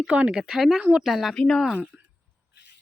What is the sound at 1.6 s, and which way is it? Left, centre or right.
Speech, centre.